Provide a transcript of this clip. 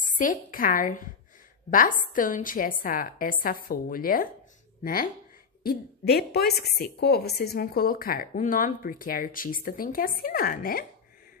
Secar bastante essa folha, né? E depois que secou, vocês vão colocar o nome, porque artista tem que assinar, né?